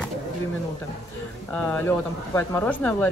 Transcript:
2 минуты. Лева там покупает мороженое в ларьке.